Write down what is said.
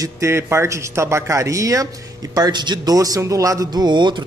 De ter parte de tabacaria e parte de doce um do lado do outro.